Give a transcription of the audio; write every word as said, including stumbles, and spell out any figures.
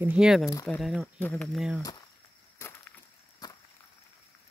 Can hear them, but I don't hear them now.